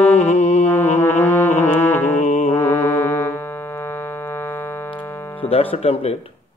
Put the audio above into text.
So that's the template.